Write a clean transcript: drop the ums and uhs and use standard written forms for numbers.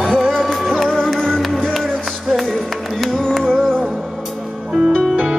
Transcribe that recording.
Had to come and get it straight from you.